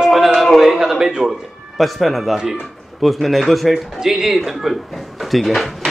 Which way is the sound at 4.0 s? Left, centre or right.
Centre.